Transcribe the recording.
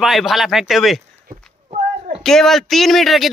भाई भाला फेंकते हुए केवल 3 मीटर की।